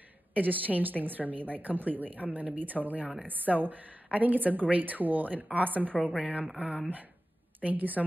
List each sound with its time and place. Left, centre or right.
0.3 s a woman's voice: right
6.5 s speech: right
7.6 s a woman's voice: right